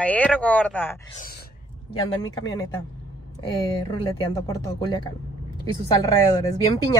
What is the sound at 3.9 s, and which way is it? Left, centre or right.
A woman's voice, centre.